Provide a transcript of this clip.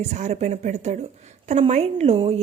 సారా పైన పెడతాడు. తన మైండ్లో.